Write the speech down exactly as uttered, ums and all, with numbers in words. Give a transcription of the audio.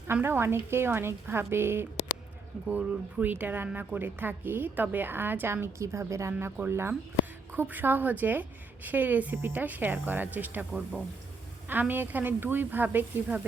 আমরা অনেকেই অনেকভাবে গরুর ভুঁড়িটা রান্না করে থাকি, তবে আজ আমি কিভাবে রান্না করলাম খুব সহজে সেই রেসিপিটা শেয়ার করার চেষ্টা করব। আমি এখানে দুইভাবে কিভাবে।